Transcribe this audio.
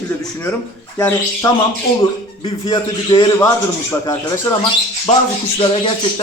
Düşünüyorum. Yani tamam olur, bir fiyatı bir değeri vardır mutlaka arkadaşlar ama bazı kuşlara gerçekten.